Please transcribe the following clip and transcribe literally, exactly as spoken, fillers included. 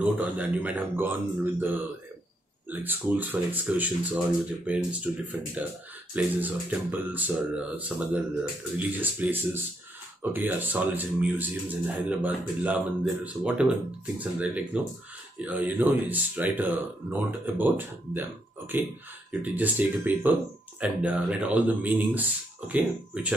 Note on that. You might have gone with the like schools for excursions or with your parents to different uh, places or temples or uh, some other uh, religious places, okay, or Salar Jung museums in Hyderabad, Birla Mandir, so whatever things and right, like no, uh, you know, you just write a note about them, okay. You just take a paper and uh, write all the meanings, okay, which are.